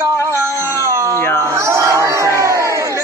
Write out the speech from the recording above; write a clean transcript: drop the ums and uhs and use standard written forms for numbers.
یا۔